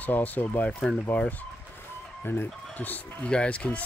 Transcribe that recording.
Also by a friend of ours, and it just, you guys can